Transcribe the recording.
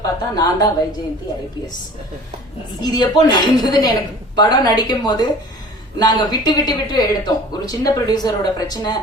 பார்த்தா நான் தான் வைஜெயந்தி ஐபிஎஸ். இது எப்போ நடந்ததுன்னு எனக்கு படம் நடிக்கும் போது நாங்க விட்டு விட்டு விட்டு எடுத்தோம். ஒரு சின்ன ப்ரொடியூசரோட பிரச்சனை.